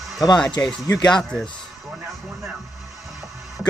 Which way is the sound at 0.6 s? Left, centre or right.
Left.